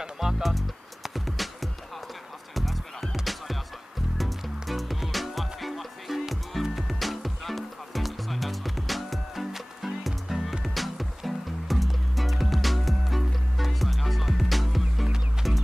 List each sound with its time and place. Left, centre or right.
0.2 s music: centre